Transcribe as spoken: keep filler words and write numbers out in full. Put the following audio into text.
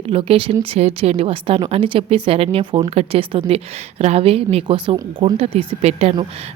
Location share చేయండి, వస్తాను అని చెప్పి శరణ్య ఫోన్ కట్ చేస్తుంది. రావే, నీకోసం గుంట తీసి పెట్టాను.